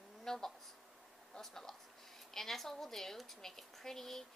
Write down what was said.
No balls. No snowballs. And that's what we'll do to make it pretty.